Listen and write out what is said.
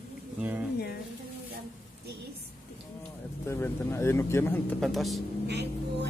Nya. Nya. Tiis. Oh, eta teh bentena aya nu kieu mah henteu pantos. Nya ku.